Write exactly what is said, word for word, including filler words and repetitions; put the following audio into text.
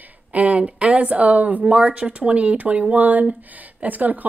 And as of March of twenty twenty-one, that's gonna cost